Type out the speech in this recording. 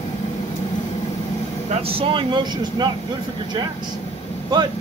That sawing motion is not good for your jacks, but